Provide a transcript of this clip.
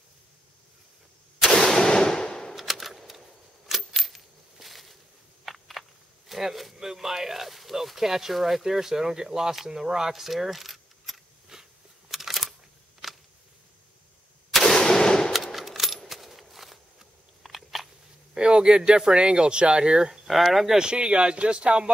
Yeah, move my little catcher right there so I don't get lost in the rocks there. Maybe we'll get a different angled shot here. All right, I'm going to show you guys just how much.